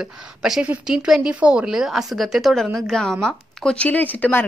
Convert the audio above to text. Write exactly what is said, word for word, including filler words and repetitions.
പക്ഷേ fifteen twenty ഫോറിൽ അസുഖത്തെ തുടർന്ന് ഗാമ കൊച്ചിയിൽ വെച്ചിട്ട് മരണം.